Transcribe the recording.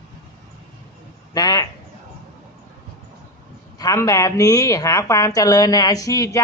นะ ทำแบบนี้หาความเจริญในอาชีพยาก